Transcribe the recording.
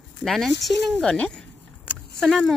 나는 치는 거는 소나무.